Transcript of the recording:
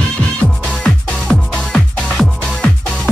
(no speech)